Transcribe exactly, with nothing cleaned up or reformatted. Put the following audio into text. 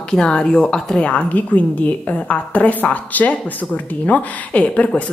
Macchinario a tre aghi, quindi eh, ha tre facce questo cordino, e per questo.